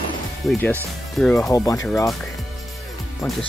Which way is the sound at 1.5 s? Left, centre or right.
Left.